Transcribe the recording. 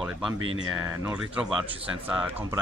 I bambini e non ritrovarci senza comprare.